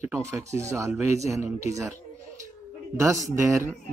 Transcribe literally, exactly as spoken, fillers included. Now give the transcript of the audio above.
Of x is always an integer. Thus there.